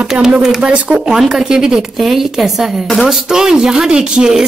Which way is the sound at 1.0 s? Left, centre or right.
Centre.